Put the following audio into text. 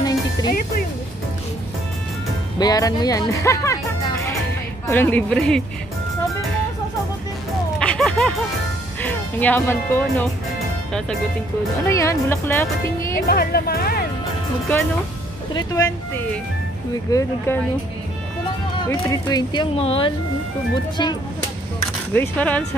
93. Ay, ito yung gusto ko. Bayaran mo yan. Walang libre. Sabi mo, sasagutin mo. Ang yaman ko, no? Sasagutin ko. Ano yan? Bulaklak, patingin. Eh, mahal naman. Magkano? 320. Oh my God, magkano? Ito lang yung Uy, 320 ang mahal. Ano to, butchi. Guys, parang.